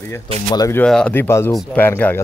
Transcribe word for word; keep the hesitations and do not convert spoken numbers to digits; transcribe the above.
तो मलक जो है आधी बाजू पहन के आ गया।